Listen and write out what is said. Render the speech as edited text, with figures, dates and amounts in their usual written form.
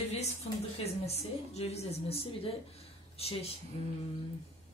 Ceviz, fındık ezmesi, ceviz ezmesi, bir de şey.